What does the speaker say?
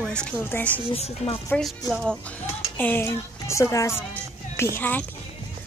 Is closed. Actually, this is my first vlog, and so guys, be happy.